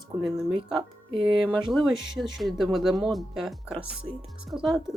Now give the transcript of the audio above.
Маскулінний мейкап. І, можливо, ще щось додамо для краси, так сказати.